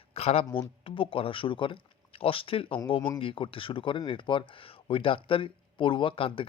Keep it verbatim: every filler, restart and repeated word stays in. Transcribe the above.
খারাপ মন্তব্য করা শুরু করেন, অশ্লীল অঙ্গভঙ্গি করতে শুরু করেন। এরপর ওই ডাক্তারি পড়ুয়া কাঁদতে।